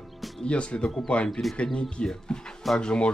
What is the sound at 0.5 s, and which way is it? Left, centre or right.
Speech, left.